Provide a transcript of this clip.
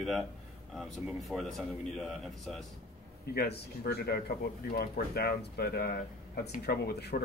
That. So moving forward, that's something we need to emphasize. You guys converted a couple of pretty long fourth downs, but had some trouble with the shorter.